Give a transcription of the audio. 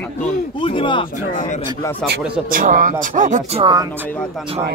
Última. Me reemplaza, por eso estoy en la plaza y así es como no me va tan mal.